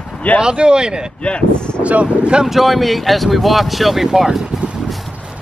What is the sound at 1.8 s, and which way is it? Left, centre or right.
Speech, right.